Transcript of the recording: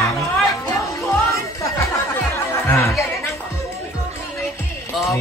อ่า